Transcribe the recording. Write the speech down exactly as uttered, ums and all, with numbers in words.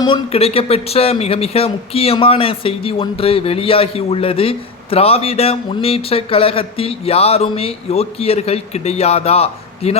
முன் கிடைக்கப்பெற்ற மிக மிக முக்கியமான செய்தி ஒன்று வெளியாகி உள்ளது. திராவிட முன்னேற்றக் கழகத்தில் யாருமே யோக்கியர்கள் கிடையாதா? தின.